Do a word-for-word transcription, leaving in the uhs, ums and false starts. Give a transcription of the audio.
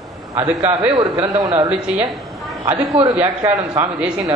அதுக்காகவே ஒரு கிரந்தம் ஒன்று அருளி செய்ய, அதுக்கு ஒரு வியாக்கியானம் சுவாமி தேசிகன்.